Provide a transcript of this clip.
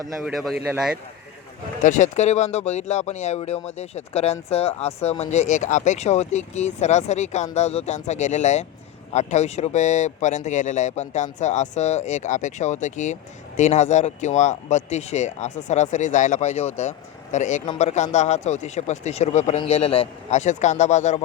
Video बघितलेला आहेत. तर शेतकरी बांधव, बघितलं आपण या व्हिडिओमध्ये शेतकऱ्यांचं असं म्हणजे एक अपेक्षा होती की सरासरी कांदा जो त्यांचा गेलेला आहे 2800 रुपयेपर्यंत गेलेला आहे, पण त्यांचं असं एक अपेक्षा होतं की 3000 किंवा 3200 असं सरासरी जायला पाहिजे होतं. तर एक नंबर कांदा हा 3400-3500 रुपयेपर्यंत गेलेला आहे. असेच कांदा बाजार.